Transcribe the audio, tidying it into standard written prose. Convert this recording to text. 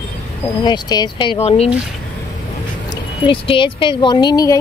Stage phase ବନିନି, stage phase ବନିନି କାହିଁ।